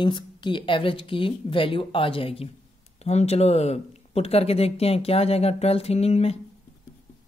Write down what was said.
की एवरेज की वैल्यू आ जाएगी। तो हम चलो पुट करके देखते हैं क्या आ जाएगा 12th inning में।